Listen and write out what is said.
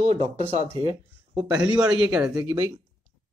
Doctor साहब थे वो पहली बार ये कह रहे थे कि भाई।